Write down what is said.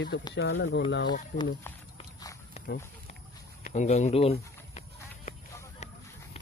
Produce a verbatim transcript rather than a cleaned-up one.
Dito pasyalan, oh, lawak din, oh. Oh. Hanggang doon.